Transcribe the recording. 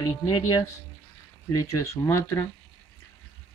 Vallisnerias, lecho de Sumatra.